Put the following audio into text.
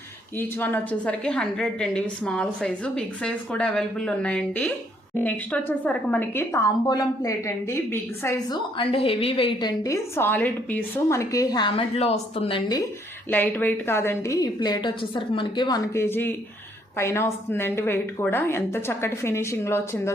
Each one వచ్చేసరికి 100 అండి. ఇవి small size, big size కూడా అవైలబుల్ ఉన్నాయండి. నెక్స్ట్ వచ్చేసరికి మనకి తాంబూలం ప్లేట్ అండి. Big size and heavy weight అండి. సాలిడ్ పీసు మనకి హ్యామర్డ్లో వస్తుందండి. లైట్ వెయిట్ కాదండి. ఈ ప్లేట్ వచ్చేసరికి మనకి 1 kg పైన వస్తుందండి వెయిట్ కూడా. ఎంత చక్కటి ఫినిషింగ్లో వచ్చిందో.